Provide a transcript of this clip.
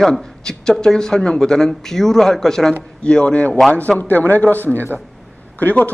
직접적인 설명보다는 비유로 할 것이라는 예언의 완성 때문에 그렇습니다. 그리고